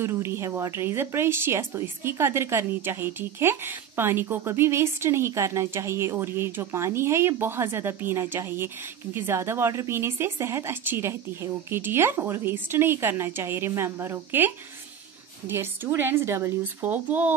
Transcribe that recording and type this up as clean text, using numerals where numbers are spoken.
ज़रूरी है। Water is a precious, तो इसकी कदर करनी चाहिए, ठीक है। पानी को कभी वेस्ट नहीं करना चाहिए और ये जो पानी है ये बहुत ज़्यादा पीना चाहिए क्योंकि ज़्यादा वाटर पीने से सेहत अच्छी रहती है। ओके डियर, और वेस्ट नहीं करना चाहिए, remember. Okay dear students, W is for